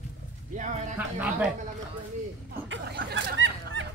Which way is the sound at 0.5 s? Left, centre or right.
Right.